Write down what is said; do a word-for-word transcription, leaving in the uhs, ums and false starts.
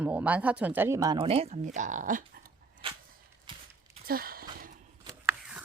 뭐 만 사천 원짜리 만 원에 갑니다. 자.